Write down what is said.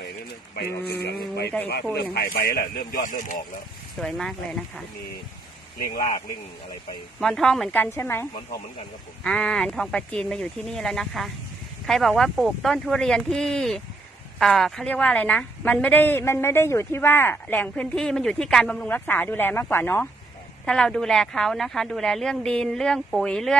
นี่ใบออกเหลืองใบแต่ว่าเริ่มถ่ายใบแล้วแหละเริ่มยอดเริ่มออกแล้ว สวยมากเลยนะคะ มีเร่งรากเร่งอะไรไป หมอนทองเหมือนกันใช่ไหม หมอนทองเหมือนกันครับผม ทองประจีนมาอยู่ที่นี่แล้วนะคะ ใครบอกว่าปลูกต้นทุเรียนที่เขาเรียกว่าอะไรนะมันไม่ได้อยู่ที่ว่าแหล่งพื้นที่มันอยู่ที่การบำรุงรักษาดูแลมากกว่าเนาะถ้าเราดูแลเขานะคะ ดูแลเรื่องดินเรื่องปุ๋ยเรื่อง